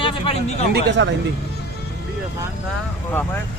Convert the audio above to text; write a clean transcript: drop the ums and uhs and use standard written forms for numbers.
हिंदी कैसा था? हिंदी आसान था और। हाँ।